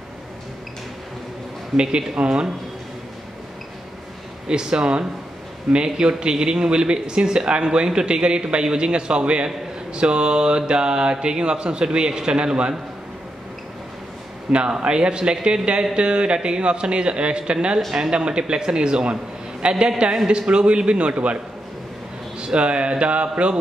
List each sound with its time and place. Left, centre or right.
1.8 s speech: right
4.5 s speech: right
14.5 s speech: right
22.4 s speech: right